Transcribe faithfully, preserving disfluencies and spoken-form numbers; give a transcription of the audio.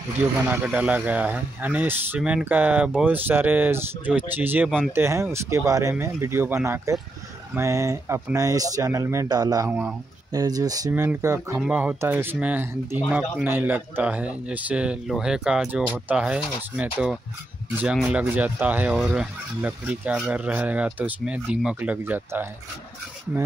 Video बनाकर डाला गया है। यानी सीमेंट का बहुत सारे जो चीज़ें बनते हैं उसके बारे में वीडियो बनाकर मैं अपना इस चैनल में डाला हुआ हूँ। ये जो सीमेंट का खंभा होता है उसमें दीमक नहीं लगता है, जैसे लोहे का जो होता है उसमें तो जंग लग जाता है और लकड़ी का अगर रहेगा तो उसमें दीमक लग जाता है। मैं।